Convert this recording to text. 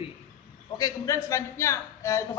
Oke, kemudian selanjutnya.